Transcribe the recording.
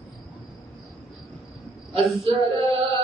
السلام.